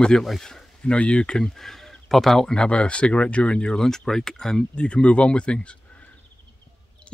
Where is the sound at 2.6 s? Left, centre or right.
Left.